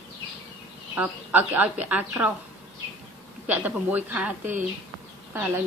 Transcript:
ឲ្យគេឲ្យពាក់អាវក្រោះពាក់តែ6ខែទេតែឥឡូវ។